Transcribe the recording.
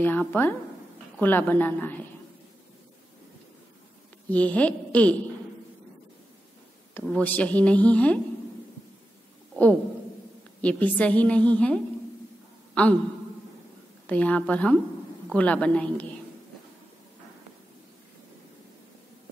यहाँ पर गोला बनाना है। ये है ए, तो वो सही नहीं है। ओ, ये भी सही नहीं है। अंग, तो यहाँ पर हम गोला बनाएंगे।